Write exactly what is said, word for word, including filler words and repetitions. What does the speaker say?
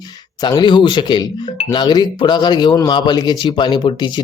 चांगली होऊ शकेल. नागरिक पुढाकार घेऊन महापालिकेची पाणीपट्टीची.